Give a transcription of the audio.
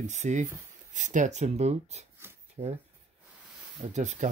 You can see Stetson boots. Okay, I just got.